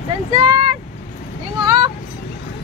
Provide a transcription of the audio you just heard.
Sansan! Tengok ah.